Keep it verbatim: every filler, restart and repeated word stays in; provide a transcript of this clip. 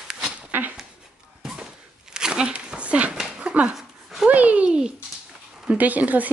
So, guck mal. Hui. Und dich interessiert